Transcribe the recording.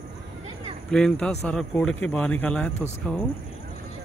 Plane था, सारा कोड़ के बाहर निकाला है, तो उसका वो।